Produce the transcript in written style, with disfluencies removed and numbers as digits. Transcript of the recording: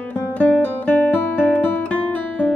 (no speech)